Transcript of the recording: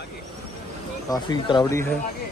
काफ़ी क्राउडी है।